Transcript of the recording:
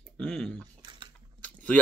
So yeah.